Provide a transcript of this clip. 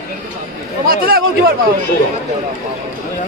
মারতে দে গোলকিপার।